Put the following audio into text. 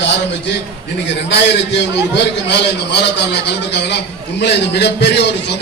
ஆரம்பிச்சு இன்னைக்கு 2700 பேருக்கு மேல இந்த மாரத்தான்ல கலந்துருக்காங்கன்னா உண்மையில இது மிகப்பெரிய ஒரு.